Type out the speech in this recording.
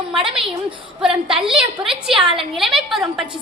மடமையும் புறம் தள்ளிய புரட்சியாளன் இளமை பருவம் பற்றி.